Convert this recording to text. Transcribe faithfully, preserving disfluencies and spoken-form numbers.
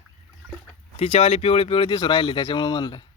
तिच्यावाली पिवळी पिवळी दिसू राहिली, त्याच्यामुळे म्हणलं.